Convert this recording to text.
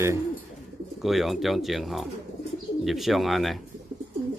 高雄中正吼入赏按呢。